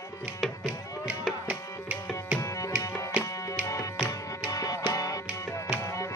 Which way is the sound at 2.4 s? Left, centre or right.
Left.